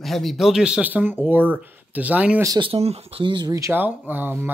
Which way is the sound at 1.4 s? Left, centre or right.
Right.